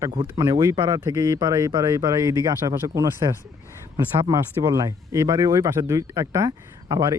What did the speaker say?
ঘুরতে, মানে ওই পাড়া থেকে এই পাড়া, এই পাড়া, এই পাড়া, এইদিকে আশেপাশে কোনো মানে সাবমার্সিবল নাই। এই বাড়ির ওই পাশে দুই একটা, আবার।